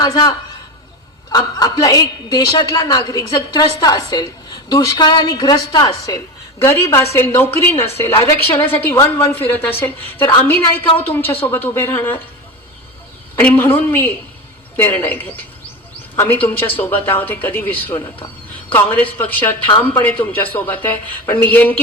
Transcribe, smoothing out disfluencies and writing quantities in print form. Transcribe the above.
माझा आपला एक देशातला नागरिक जर त्रस्त असेल, दुष्काळाने ग्रस्त असेल, गरीब असेल, नोकरी नसेल, आरक्षणासाठी वन वन फिरत असेल, तर आम्ही नाही का हो तुमच्यासोबत उभे राहणार? आणि म्हणून मी निर्णय घेतला. आम्ही तुमच्या सोबत आहोत हे कधी विसरू नका. काँग्रेस पक्ष ठामपणे तुमच्या सोबत आहे, पण मी येणकी.